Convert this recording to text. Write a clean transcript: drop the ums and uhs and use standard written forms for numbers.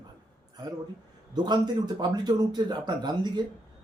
ভালো। আবার বলি, দোকান থেকে উঠতে পাবলিক যখন উঠছে আপনার ডান দিকে।